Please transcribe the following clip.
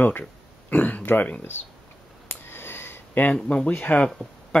Motor driving this. And when we have a